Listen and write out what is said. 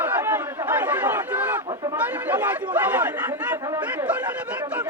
খেলোয়াড়কে।